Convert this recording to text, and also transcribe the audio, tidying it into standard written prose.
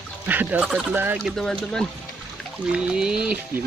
Dapat lagi teman-teman. Wih,